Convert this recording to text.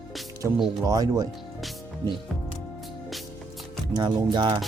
จมูกร้อยด้วย นี่ งานลงยา